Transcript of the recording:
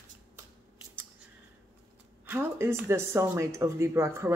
How is the soulmate of Libra currently?